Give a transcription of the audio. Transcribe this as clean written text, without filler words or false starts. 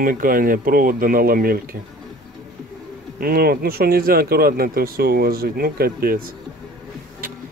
Замыкание провода на ламельке. Ну вот, ну что, нельзя аккуратно это все уложить, ну капец.